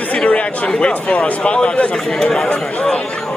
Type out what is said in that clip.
See the reaction, wait for a spot dodge or something in the announcement.